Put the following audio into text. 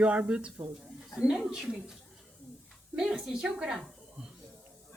You are beautiful. نمشي. ميرسي، شكرا.